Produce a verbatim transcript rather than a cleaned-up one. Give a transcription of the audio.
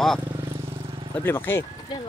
Ơi, beli makai.